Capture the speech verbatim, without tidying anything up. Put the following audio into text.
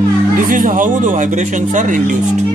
This is how the vibrations are induced.